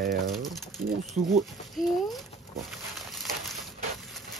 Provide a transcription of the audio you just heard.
よ。お、すごい。